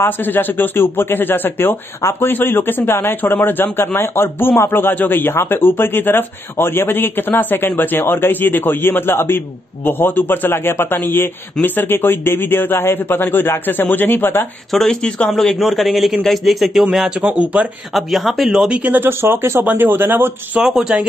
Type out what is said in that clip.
पास कैसे जा सकते हो, उसके ऊपर कैसे जा सकते हो। आपको इस वाली लोकेशन पे आना है, छोटा मोटा जंप करना है और बूम आप लोग आ जाओगे यहाँ पे ऊपर की तरफ। और यहाँ पे देखिए कितना सेकंड बचे हैं। और गाइस ये देखो, ये मतलब अभी बहुत ऊपर चला गया, पता नहीं ये मिस्र के कोई देवी देवता है, फिर पता नहीं कोई राक्षस है, मुझे नहीं पता। छोड़ो इस चीज को हम लोग इग्नोर करेंगे। लेकिन गाइस देख सकते हो मैं आ चुका हूँ ऊपर। अब यहाँ पे लॉबी के अंदर जो 100 के 100 बंदे होते हैं ना, वो 100 हो जाएंगे।